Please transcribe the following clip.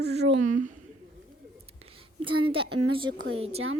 Bir tane de emoji koyacağım.